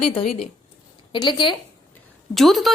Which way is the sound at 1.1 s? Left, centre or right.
Centre.